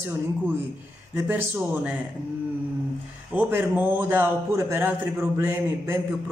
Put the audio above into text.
In cui le persone, o per moda oppure per altri problemi ben più